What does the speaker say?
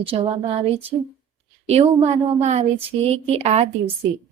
ઉજવવામાં આવે છે. એવું માનવામાં આવે છે કે આ દિવસે